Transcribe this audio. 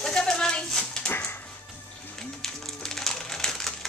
Look up at Mommy.